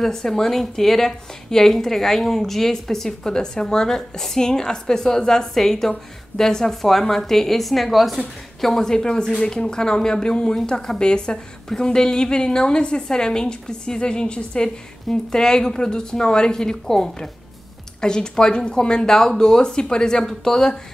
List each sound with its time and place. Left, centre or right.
0.0 s a woman's voice: centre